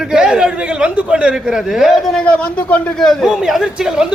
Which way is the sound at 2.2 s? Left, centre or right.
Left.